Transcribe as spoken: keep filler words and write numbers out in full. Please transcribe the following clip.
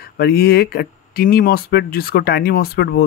पर ये एक टीनी मॉसफेट, जिसको टाइनी मॉसफेट बोलते।